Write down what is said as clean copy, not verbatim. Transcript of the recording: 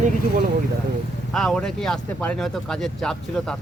কিছু বলো ভগিদা। হ্যাঁ, অনেকেই আসতে পারেনি, হয়তো কাজের চাপ ছিল তার।